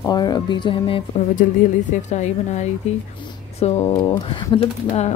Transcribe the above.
और अभी जो है मैं जल्दी जल्दी से इफ्तारी बना रही थी। सो मतलब।